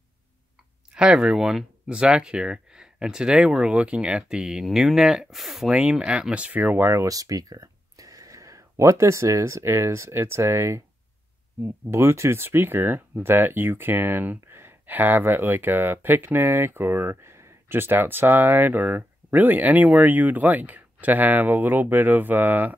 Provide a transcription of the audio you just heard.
Hi everyone, Zach here, and today we're looking at the NuNet Flame Atmosphere wireless speaker. What this is, is it's a Bluetooth speaker that you can have at like a picnic or just outside or really anywhere you'd like to have a little bit of